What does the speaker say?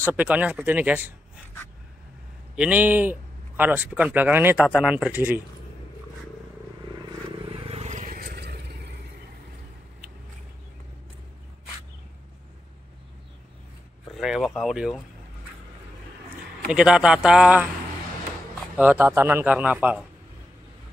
Spikonnya seperti ini guys. Ini kalau spikon belakang ini tatanan berdiri. Brewog Audio. Ini kita tata tatanan karnaval.